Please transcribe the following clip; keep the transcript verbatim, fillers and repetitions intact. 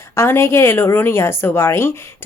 အားနည်းခဲ့တယ်လို့ရိုနီကဆိုပါတယ်။